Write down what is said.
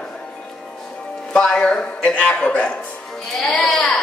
Fire, and acrobats. Yeah.